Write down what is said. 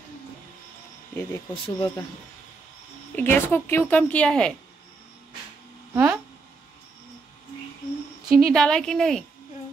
ये देखो सुबह का। ये गैस को क्यों कम किया है? हाँ, चीनी डाला कि नहीं?